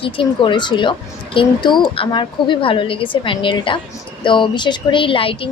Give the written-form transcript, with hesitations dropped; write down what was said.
কী theme করেছিল, কিন্তু আমার খুবই ভালো লেগেছে প্যান্ডেলটা। তো বিশেষ করে এই লাইটিং।